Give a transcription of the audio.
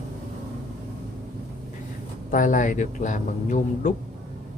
Tay này được làm bằng nhôm đúc.